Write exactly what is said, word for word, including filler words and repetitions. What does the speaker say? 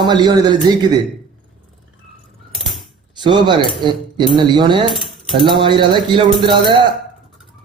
Leon இதில் ஜெயிக்குது. So பாருங்க, என்ன லியோனு தள்ள மாறிடாத, கீழே விழுந்துடாத.